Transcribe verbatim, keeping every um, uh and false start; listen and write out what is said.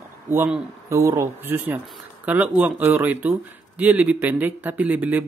uang euro khususnya. Kalau uang euro itu dia lebih pendek tapi lebih lebar.